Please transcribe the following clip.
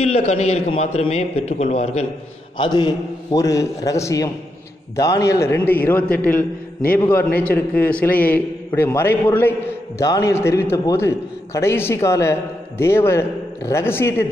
உள்ள கன்னிகைகளுக்கு மாத்திரமே பெற்றுக்கொள்வார்கள். அது ஒரு ரகசியம். தானியேல் 2:28 நேபுகாத்நேச்சருக்கு சிலையை உடைய மறைப்பொருளை தானியேல் தெரிவித்த போது கடைசி கால தேவ ரகசியத்தை.